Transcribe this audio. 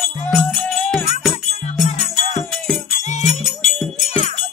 (no speech)